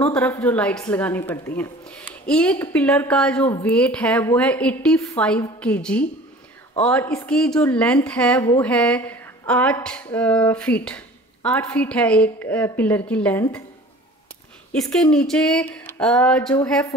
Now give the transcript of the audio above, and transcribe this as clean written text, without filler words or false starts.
तरफ जो लाइट्स लगानी पड़ती हैं। एक पिलर का जो वेट है वो है 85 kg और इसकी जो लेंथ है वो है 8 फीट। 8 फीट है एक पिलर की लेंथ। इसके नीचे जो है।